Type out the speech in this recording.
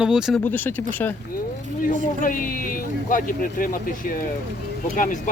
На вулиці не буде ще, типу, ще? Ну, його можна і в хаті притримати ще, поки ми.